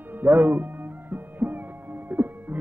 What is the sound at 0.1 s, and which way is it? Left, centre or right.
Music, right.